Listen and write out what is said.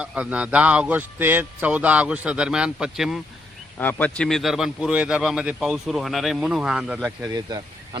10 August ते 14 August दरम्यान पश्चिम विदर्भ आणि पूर्व विदर्भामध्ये पाऊस सुरू होणार आहे, म्हणून हा अंदाज लक्षात घ्यायचा. आणि